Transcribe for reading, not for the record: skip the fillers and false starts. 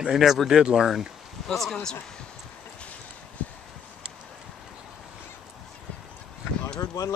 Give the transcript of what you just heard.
They never did learn. Let's go this way. I heard one.